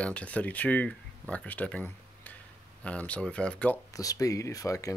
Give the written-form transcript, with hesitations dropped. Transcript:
Down to 32 microstepping. So if I've got the speed, if I can